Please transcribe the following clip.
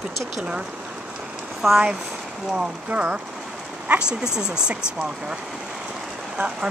Particular 5-wall ger, actually this is a 6-wall ger, are